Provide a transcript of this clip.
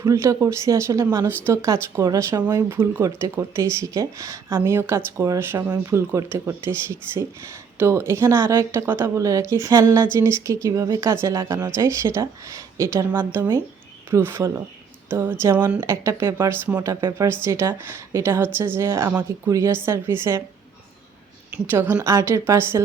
ভুলটা করছি আসলে মানুষ তো কাজ করার সময় ভুল করতে করতেই শিখে, আমিও কাজ করার সময় ভুল করতে করতে শিখছি। তো এখানে আরও একটা কথা বলে রাখি, ফেলনা জিনিসকে কিভাবে কাজে লাগানো যায় সেটা এটার মাধ্যমেই প্রুফ হলো। তো যেমন একটা পেপারস, মোটা পেপারস যেটা, এটা হচ্ছে যে আমাকে কুরিয়ার সার্ভিসে যখন আর্টের পার্সেল।